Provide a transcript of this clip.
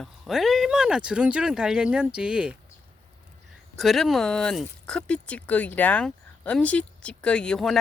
얼마나 주렁주렁 달렸는지. 거름은 커피 찌꺼기랑 음식 찌꺼기 혼합.